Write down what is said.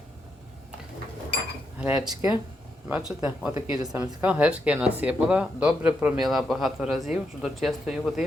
Гречки. Бачите, отакий же самий стакан. Гречки я насипала, добре промила багато разів до чистої води.